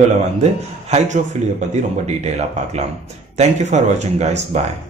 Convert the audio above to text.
வந்து ஹைட்ரோஃபிலியை பற்றி ரொம்ப டீட்டெயிலாக பார்க்கலாம். Thank you for வாட்சிங் கைஸ். பாய்.